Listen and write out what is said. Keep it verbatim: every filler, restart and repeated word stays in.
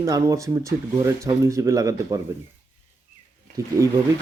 Anwar cement sheet ঘরের ছাউনি হিসেবে লাগাতে পারবেন। ঠিক এইভাবেই।